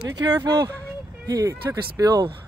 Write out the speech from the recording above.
Be careful. He took a spill.